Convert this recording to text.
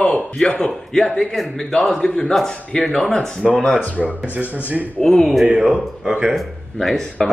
Yo, yeah, thinking McDonald's give you nuts. Here, no nuts. No nuts, bro. Consistency. Ooh. Ayo. Okay. Nice.